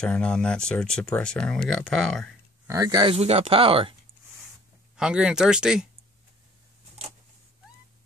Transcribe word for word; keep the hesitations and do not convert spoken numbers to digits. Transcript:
Turn on that surge suppressor and we got power. All right, guys, we got power. Hungry and thirsty?